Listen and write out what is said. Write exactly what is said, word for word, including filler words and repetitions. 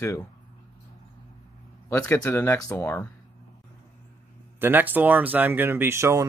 Two. Let's get to the next alarm. The next alarms I'm gonna be showing